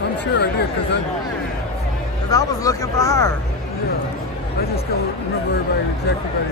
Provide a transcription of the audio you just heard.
I'm sure I did, because I was looking for her. Yeah, I just don't remember everybody exactly.